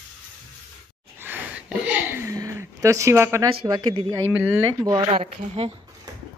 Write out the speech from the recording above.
तो शिवा को ना, शिवा की दीदी आई मिलने, वो और आ रखे हैं।